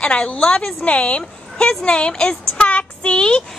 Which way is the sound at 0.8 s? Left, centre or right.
Left.